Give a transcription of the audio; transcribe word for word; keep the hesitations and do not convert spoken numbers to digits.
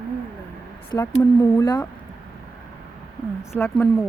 สลักมันหมูแล้ว อ่าสลักมันหมู